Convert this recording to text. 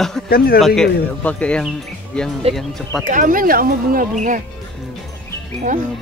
Kan pakai yang cepat. Kak Amin nggak mau bunga-bunga. Bunga.